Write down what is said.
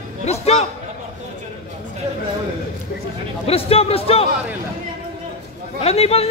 Bristow Bristow Bristow. എടാ നീ.